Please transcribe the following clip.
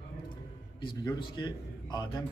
Biz biliyoruz ki Adem.